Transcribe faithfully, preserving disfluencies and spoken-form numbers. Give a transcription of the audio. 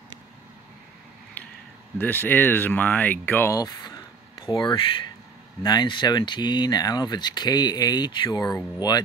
This is my Gulf Porsche nine seventeen. I don't know if it's K H or what.